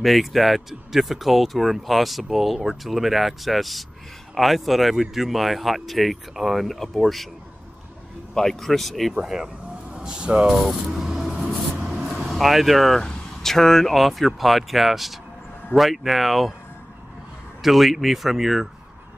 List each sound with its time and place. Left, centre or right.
0.0 s speech: centre
8.4 s speech: centre
9.2 s speech: centre
10.5 s a sound: centre
12.3 s speech: centre
17.6 s speech: centre